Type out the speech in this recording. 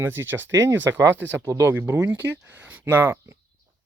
На цій частині закластися плодові бруньки на.